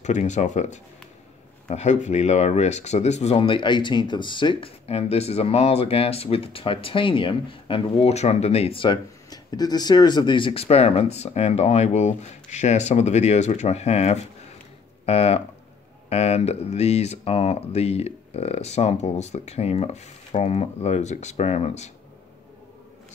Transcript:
Putting yourself at a hopefully lower risk. So this was on the 18th of the 6th, and this is Ohmasa gas with titanium and water underneath. So he did a series of these experiments, and I will share some of the videos which I have. And these are the samples that came from those experiments.